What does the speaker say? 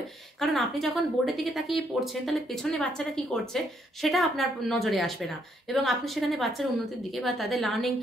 কারণ আপনি যখন বোর্ডের দিকে তাকিয়ে পড়ছেন, তাহলে পেছনে বাচ্চারা কী করছে সেটা আপনার নজরে আসবে না এবং আপনি সেখানে বাচ্চার উন্নতির দিকে বা তাদের লার্নিং।